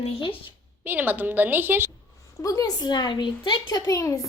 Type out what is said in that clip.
Nehir. Benim adım da Nehir. Bugün sizlerle birlikte köpeğimizi